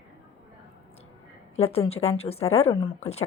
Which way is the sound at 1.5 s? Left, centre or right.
Left.